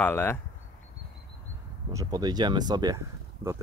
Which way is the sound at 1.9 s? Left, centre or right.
Centre.